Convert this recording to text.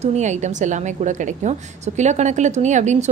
துணி ஐட்டம்ஸ் எல்லாமே கூட கிடைக்கும். ஸோ கிலோ கணக்கில் துணி அப்படின்னு.